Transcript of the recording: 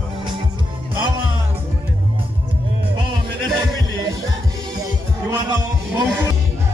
Hawa ambao wameleta mwili ni wana.